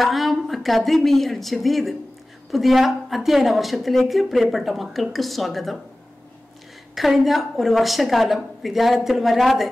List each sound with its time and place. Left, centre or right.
0.0 s a woman's voice: centre
7.0 s a woman's voice: centre